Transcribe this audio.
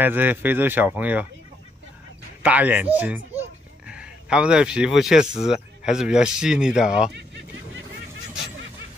看这些非洲小朋友，大眼睛，他们这个皮肤确实还是比较细腻的哦。